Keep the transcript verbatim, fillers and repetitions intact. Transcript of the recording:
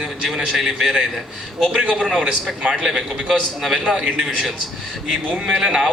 ಜೀವನ ಶೈಲಿ ಬೇರೆ ಇದೆ. ಒಬ್ರಿಗೊಬ್ರು ನಾವು ರೆಸ್ಪೆಕ್ಟ್ ಮಾಡಲೇಬೇಕು, because ನಾವೆಲ್ಲ ಇಂಡಿವಿಜುವಲ್ಸ್ ಈ ಭೂಮಿ ಮೇಲೆ ನಾವು.